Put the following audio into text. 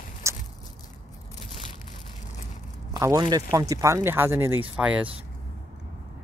I wonder if Pontypandy has any of these fires.